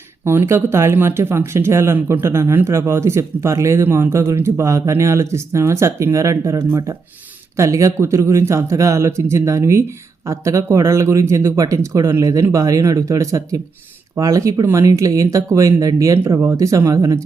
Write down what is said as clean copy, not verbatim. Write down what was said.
మౌనికకు తాళి మార్చే ఫంక్షన్ చేయాలనుకుంటున్నానని ప్రభావతి చెప్తుంది. పర్లేదు, మౌనిక గురించి బాగానే ఆలోచిస్తున్నామని సత్యం గారు అంటారనమాట. తల్లిగా కూతురు గురించి అంతగా ఆలోచించిన దానివి అత్తగా కోడళ్ళ గురించి ఎందుకు పట్టించుకోవడం లేదని భార్యను అడుగుతాడు సత్యం. వాళ్ళకి ఇప్పుడు మన ఇంట్లో ఏం తక్కువైందండి అని ప్రభావతి సమాధానం.